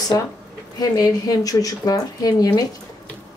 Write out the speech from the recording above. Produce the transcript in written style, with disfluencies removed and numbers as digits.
Hem ev hem çocuklar hem yemek.